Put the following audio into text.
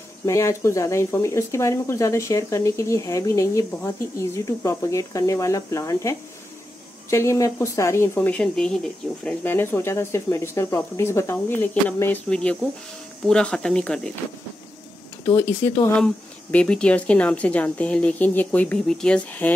मैंने आज कुछ ज़्यादा इन्फॉर्मेशन इसके बारे में कुछ ज़्यादा शेयर करने के लिए है भी नहीं, ये बहुत ही easy to propagate करने वाला प्लांट है। चलिए मैं आपको सारी इन्फॉर्मेशन दे ही देती हूँ फ्रेंड्स। मैंने सोचा था सिर्फ मेडिसिनल प्रॉपर्टीज़ बताऊंगी, लेकिन अब मैं इस वीडियो को पूरा ख़त्म ही कर देती हूँ। तो इसे तो हम बेबी टीयर्स के नाम से जानते हैं, लेकिन ये कोई बेबी टीयर्स है।